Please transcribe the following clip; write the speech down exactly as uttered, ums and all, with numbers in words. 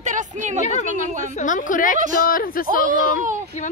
Teraz nie mam, bo zmieniłam. Mam korektor ze sobą.